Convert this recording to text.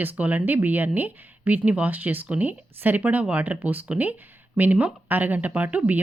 చేసుకోవాలండి బియ్యాన్ని. వీటిని వాష్ చేసుకుని సరిపడా వాటర్ పోసుకుని మినిమం అరగంట పాటు బియ్యం.